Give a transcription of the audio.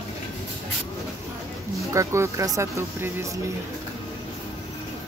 Какую красоту привезли.